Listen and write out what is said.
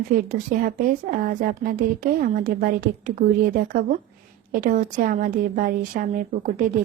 ফেরদৌসী হাফেজ। আজ আপনাদেরকে আমাদের বাড়িটা একটু ঘুরিয়ে দেখাবো। এটা হচ্ছে আমাদের বাড়ির সামনের পুকুরটি।